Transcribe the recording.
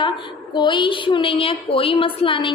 कोई इशू नहीं है, कोई मसला नहीं।